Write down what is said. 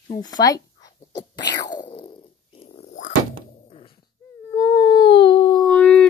You fight?